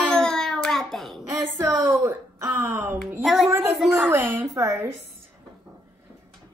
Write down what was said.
Little red thing. And so, you pour the glue in first.